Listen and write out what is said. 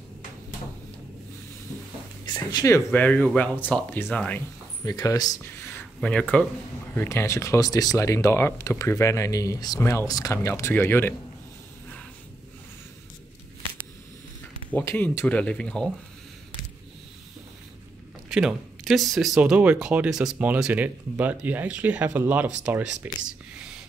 It's actually a very well thought design because when you cook, you can actually close this sliding door up to prevent any smells coming up to your unit. Walking into the living hall, this is, although we call this the smallest unit, but you actually have a lot of storage space.